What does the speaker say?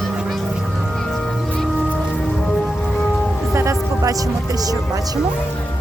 Зараз побачимо те, що бачимо.